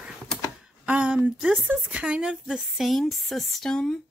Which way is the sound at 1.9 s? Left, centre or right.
Right.